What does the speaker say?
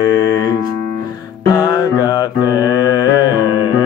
I've got faith.